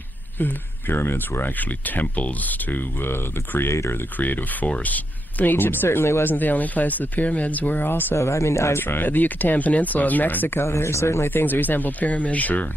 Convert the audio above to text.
Pyramids were actually temples to the creator, the creative force. Egypt certainly wasn't the only place the pyramids were also. I mean, the Yucatan Peninsula of Mexico, there are certainly things that resemble pyramids. Sure.